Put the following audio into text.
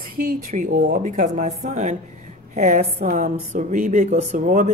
Tea tree oil because my son has some seborrheic or